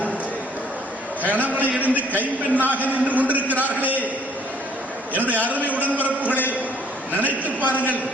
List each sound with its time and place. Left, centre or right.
1.3 s a man's voice: right
5.3 s a man's voice: right